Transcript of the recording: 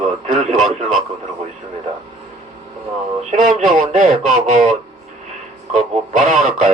들을 수가 없을 만큼 들고 있습니다. 신호음정인데, 뭐라 그럴까요?